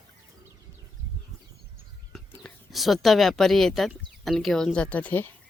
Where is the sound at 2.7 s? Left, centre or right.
Centre.